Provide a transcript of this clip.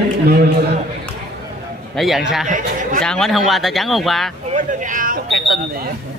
Nãy giờ sao? Sao quánh hôm qua ta trắng hôm qua? Các tin thì.